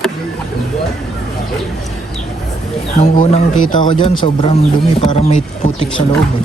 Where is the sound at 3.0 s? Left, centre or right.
Left.